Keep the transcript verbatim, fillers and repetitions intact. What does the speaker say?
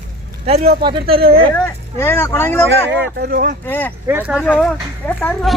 ತರ್ರಿ packet ತರ್ರಿ. ಏ, ನಾ ಕೊಡಂಗಿಲ್ಲ ಹೋಗ. ಏ ತರ್ರಿ. ಏ. ಏ ತರ್ರಿ. ಏ ತರ್ರಿ.